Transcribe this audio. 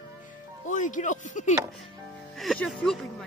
Oh, get off me. You're flipping.